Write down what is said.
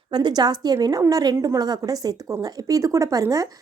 வந்து ஜாஸ்தியாக வேணால் இன்னும் 2 மிளகா கூட சேர்த்துக்கோங்க. இப்போ இது கூட பாருங்கள்.